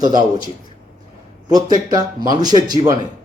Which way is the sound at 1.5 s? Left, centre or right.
Centre.